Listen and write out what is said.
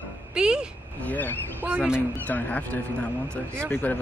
B? Yeah. Well, I mean, you don't have to if you don't want to. Speak whatever.